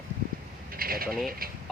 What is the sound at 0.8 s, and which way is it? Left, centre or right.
Speech, right.